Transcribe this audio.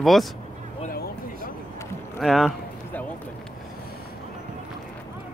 Vos? Oh, that one play, you got me? Yeah. Just that one play.